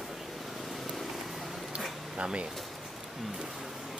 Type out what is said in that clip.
Nami.